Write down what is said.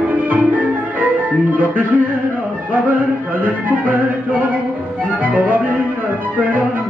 Yo quisiera saber que hay en tu pecho todavía esperanza.